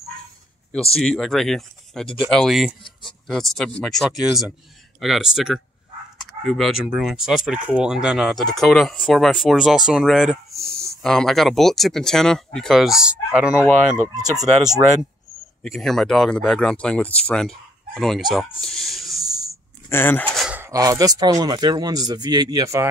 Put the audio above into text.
You'll see, like right here, I did the LE. That's the type my truck is, and I got a sticker, New Belgium Brewing, so that's pretty cool. And then the Dakota 4x4 is also in red. I got a bullet tip antenna because I don't know why, and the tip for that is red. You can hear my dog in the background playing with its friend. Annoying as hell. And that's probably one of my favorite ones is the V8 EFI.